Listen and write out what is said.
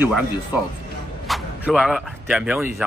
一碗的臊子，吃完了，点评一下。